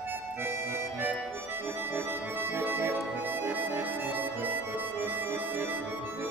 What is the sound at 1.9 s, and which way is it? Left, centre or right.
Music, right.